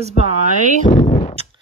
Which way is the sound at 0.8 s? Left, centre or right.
Left.